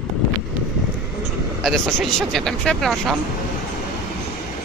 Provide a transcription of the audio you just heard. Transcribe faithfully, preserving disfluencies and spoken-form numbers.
E D sto sześćdziesiąt jeden, przepraszam.